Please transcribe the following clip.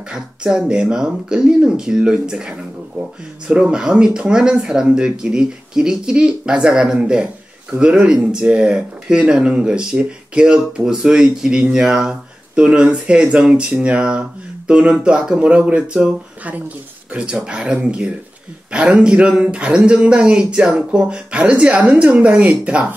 각자 내 마음 끌리는 길로 이제 가는 거고 서로 마음이 통하는 사람들끼리 끼리끼리 맞아가는데 그거를 이제 표현하는 것이 개혁 보수의 길이냐 또는 새 정치냐 또는 또 아까 뭐라고 그랬죠? 바른 길. 그렇죠. 바른 길. 바른 길은 바른 정당에 있지 않고 바르지 않은 정당에 있다.